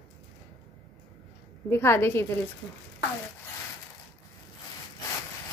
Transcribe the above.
दिखा दे शीतल इसको।